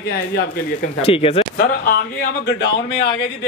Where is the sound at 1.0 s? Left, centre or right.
Left.